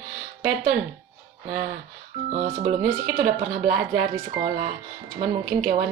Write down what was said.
Pattern. Nah, sebelumnya sih kita udah pernah belajar di sekolah. Cuman mungkin kewan.